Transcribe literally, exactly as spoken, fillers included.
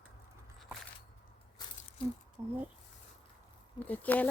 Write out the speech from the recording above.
อืมเอาไว้ มันก็แก่แล้ว